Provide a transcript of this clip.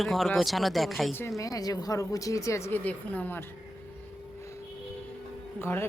ঘর গোছানো দেখাই। মেয়ে যে ঘর গুছিয়েছে আজকে, দেখুন আমার ঘরের।